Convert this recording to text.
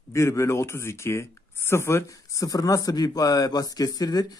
1 bölü 32, 0. 0 nasıl bir basit kesirdir?